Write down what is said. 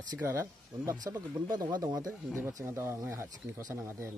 A·chikrara, unbaksaba gipinba donga dongade, indiba chinga da·o anga A·chiknikosan angade.